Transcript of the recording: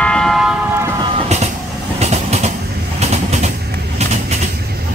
(no speech)